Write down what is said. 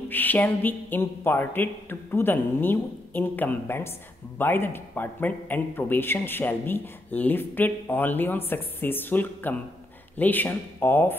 Shall be imparted to the new incumbents by the department and probation shall be lifted only on successful completion of